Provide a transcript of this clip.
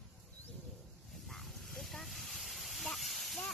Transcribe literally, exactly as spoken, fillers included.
Kita.